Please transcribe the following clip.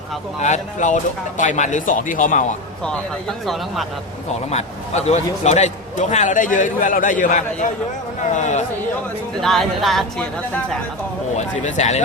ครับ เราต่อยหมัดหรือศอกที่เขาเมาอ่ะ ศอกครับทั้งศอกทั้งหมัดครับ ศอกและหมัดก็คือว่าเราได้ยกห้าเราได้เยอะที่ว่าเราได้เยอะมาก เออ เสียดายอัดฉีดครับเป็นแสนครับ โอ้โหฉีดเป็นแสนเลย